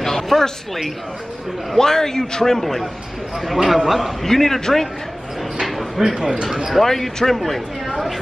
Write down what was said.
Firstly, why are you trembling? What? You need a drink? Why are you trembling?